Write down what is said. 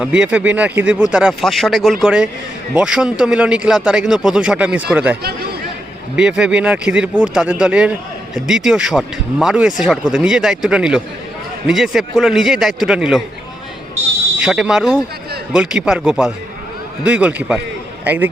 BFA BNR Khidirpur তারা first শটে গোল করে। বসন্ত মিলনী ক্লাব তারা কিন্তু প্রথম শটটা মিস করে দেয়। বিএফএ বিএনআর খিদিরপুর তাদের দলের দ্বিতীয় শট, মারু এসে শট করতে নিজে দায়িত্বটা নিল, নিজে সেভ করলো, নিজেই দায়িত্বটা নিল। শটে মারু, গোলকিপার গোপাল, দুই গোলকিপার একদিকে।